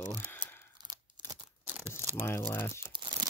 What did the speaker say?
This is my last.